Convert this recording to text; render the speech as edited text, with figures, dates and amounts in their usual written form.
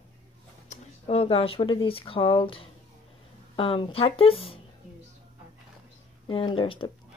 Oh gosh, what are these called? Cactus. And there's the